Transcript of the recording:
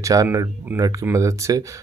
4 नट की मदद से।